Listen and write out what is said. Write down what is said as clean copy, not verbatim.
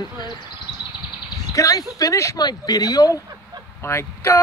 Can I finish my video? My God.